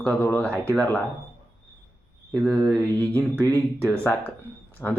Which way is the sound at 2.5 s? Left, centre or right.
Centre.